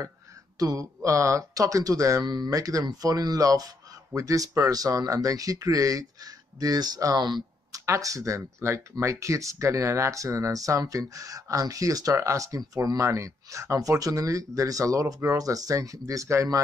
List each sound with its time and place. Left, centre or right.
0.6 s speech: right
7.2 s speech: right
7.7 s speech: right